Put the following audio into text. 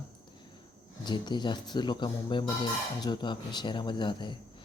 जेथे जास्त लोकं मुंबईमध्ये आणि जो तो आपल्या शहरामध्ये जात आहे.